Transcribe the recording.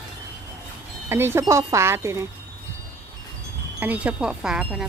อันนี้เฉพาะฝาติเนี่ย อันนี้เฉพาะฝาพะนะ